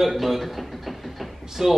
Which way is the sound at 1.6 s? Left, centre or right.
Centre.